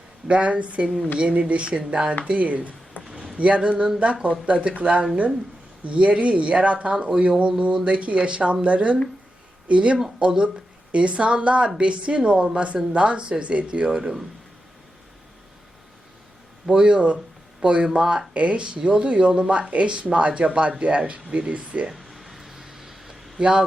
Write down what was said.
Ben senin yenilişinden değil, yarınında kodladıklarının yeri yaratan o yoğunluğundaki yaşamların ilim olup insanlığa besin olmasından söz ediyorum. Boyu boyuma eş, yolu yoluma eş mi acaba der birisi. Ya.